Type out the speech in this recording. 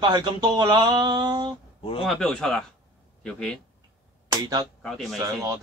拜係咁多噶啦。好啦，咁喺邊度出啊？條片記得搞掂未先？上我。